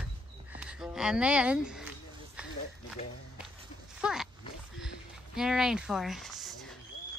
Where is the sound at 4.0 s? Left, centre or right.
Centre.